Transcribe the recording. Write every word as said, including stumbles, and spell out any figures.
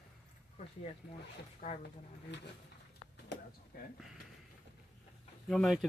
Of course, he has more subscribers than I do, but Well, that's okay. You'll make it.